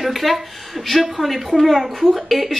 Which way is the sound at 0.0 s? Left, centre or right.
Centre.